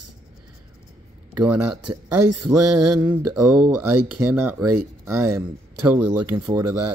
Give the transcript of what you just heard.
Going out to Iceland. Oh, I cannot wait. I am totally looking forward to that.